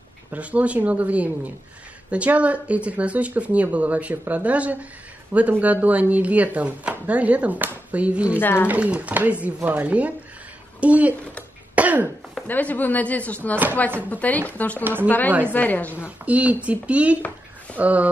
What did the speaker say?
Прошло очень много времени. Сначала этих носочков не было вообще в продаже. В этом году они летом, да, летом появились, но мы их прозевали. И давайте будем надеяться, что у нас хватит батарейки, потому что у нас вторая не заряжена. И теперь